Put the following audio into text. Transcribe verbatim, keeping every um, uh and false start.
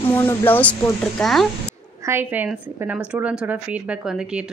மூணு ப்ளவுஸ் போட்டிருக்கேன். Hi friends, இப்போ நம்ம ஸ்டூடெண்ட்ஸோட ஃபீட்பேக் வந்து கேட்டு.